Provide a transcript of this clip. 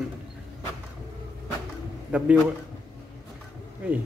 W เฮ้ย